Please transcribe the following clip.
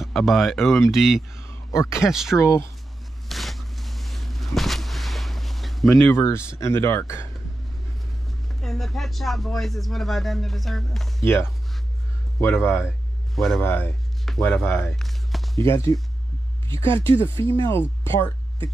By OMD Orchestral Maneuvers in the Dark. And the Pet Shop Boys is What Have I Done to Deserve This? Yeah. What have I? What have I? What have I? You gotta do the female part.